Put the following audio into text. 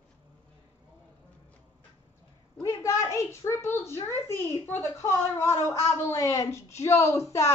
We've got a triple jersey for the Colorado Avalanche, Joe.